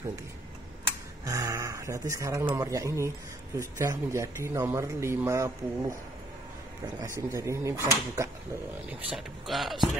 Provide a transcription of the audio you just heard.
Berhenti. Nah, berarti sekarang nomornya ini sudah menjadi nomor 50. Brankas ini, jadi ini bisa dibuka. Loh, ini bisa dibuka.